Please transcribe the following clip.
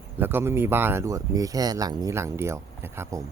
แล้วก็ไม่มีบ้านแล้วด้วย มีแค่หลังนี้หลังเดียวนะครับผม